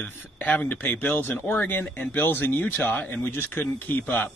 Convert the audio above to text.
Having to pay bills in Oregon and bills in Utah, and we just couldn't keep up.